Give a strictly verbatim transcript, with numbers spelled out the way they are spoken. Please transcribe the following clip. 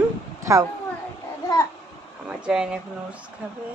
খাও। আমার জাইন এখন ওটস খাবে।